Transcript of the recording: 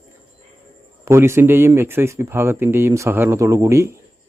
പോലീസിന്റെയും എക്സൈസ് വിഭാഗത്തിന്റെയും സഹകരണത്തോടുകൂടി.